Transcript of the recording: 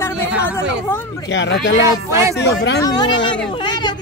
Que agarraste al tío Fran.